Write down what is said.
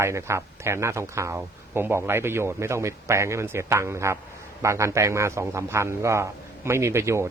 นะครับ แทนหน้าทองขาว ผมบอกไร้ประโยชน์ไม่ต้องไปแปลงให้มันเสียตังค์นะครับ บางคันแปลงมา2-3 พันก็ไม่มีประโยชน์